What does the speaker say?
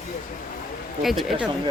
এই যে এটা।